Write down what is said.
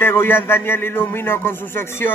Y al Daniel ilumino con su sección.